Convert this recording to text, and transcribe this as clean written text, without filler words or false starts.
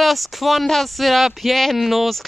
Los quantas de la pienos.